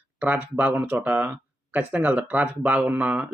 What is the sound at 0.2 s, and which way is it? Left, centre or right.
Speech, right.